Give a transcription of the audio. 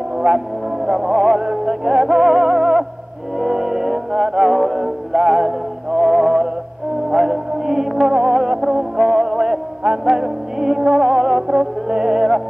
Wrap them all together in an old plaid shawl. I'll seek her all through Galway and I'll seek her all through Clare.